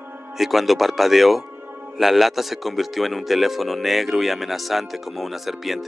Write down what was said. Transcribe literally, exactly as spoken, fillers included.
Y cuando parpadeó, la lata se convirtió en un teléfono negro y amenazante como una serpiente.